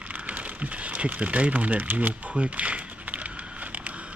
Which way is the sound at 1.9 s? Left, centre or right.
Right.